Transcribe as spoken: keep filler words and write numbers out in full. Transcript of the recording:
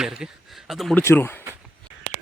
இருக்குது, அதை முடிச்சிருவோம்.